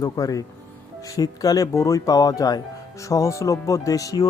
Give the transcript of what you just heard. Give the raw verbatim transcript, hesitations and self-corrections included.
করে। শীতকালে বরই পাওয়া যায়। সহজলভ্য দেশীয়।